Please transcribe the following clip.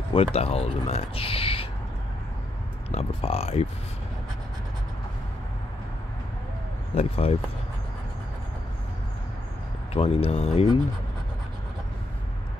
What the hell is a match? Number 5. 35. 29.